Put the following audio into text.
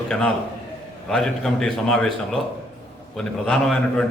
Canal project committee సమావేశంలో కొన్ని ప్రధానమైనటువంటి